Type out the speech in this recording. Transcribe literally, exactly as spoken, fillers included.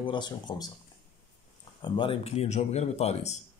Relation comme ça. اما راه يمكن لي نجاوب غير بطاليس.